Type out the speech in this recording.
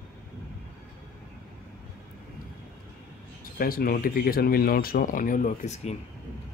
So friends, notification will not show on your lock screen.